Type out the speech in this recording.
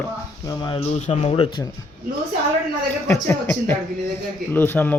ఇక మన లూసమ్మ కూడా వచ్చింది. లూసి ఆల్రెడీ నా దగ్గరకు వచ్చింది అడిగి నీ దగ్గరికి. లూసమ్మ.